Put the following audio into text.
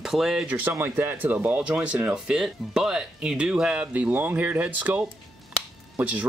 pledge or something like that to the ball joints and it'll fit. But you do have the long-haired head sculpt, which is